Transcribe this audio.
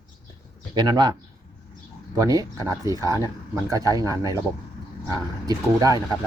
เป็นนั้นว่า ตัวนี้ขนาด4ขาเนี่ยมันก็ใช้งานในระบบ จิตกูได้นะครับ